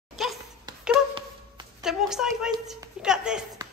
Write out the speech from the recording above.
Yes, come on. Don't walk sideways. You got this.